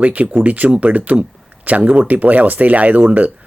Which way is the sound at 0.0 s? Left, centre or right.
Right.